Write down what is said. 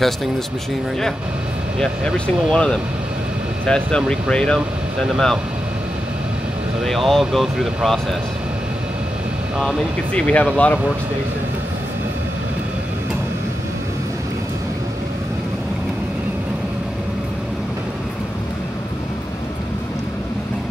Testing this machine right now? Yeah, every single one of them. We test them, recreate them, send them out. So they all go through the process. And you can see we have a lot of workstations.